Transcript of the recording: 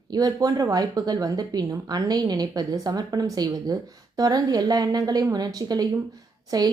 இவர் போன்ற வாய்ப்புகள் வந்த பின்னும் அன்னையை நினைப்பது, சமர்ப்பணம் செய்வது, தொடர்ந்து எல்லா எண்ணங்களையும் உணர்ச்சிகளையும்.